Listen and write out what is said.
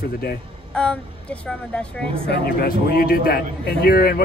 For the day? Just run my best race. Run your best. Well, you did that. And you're in what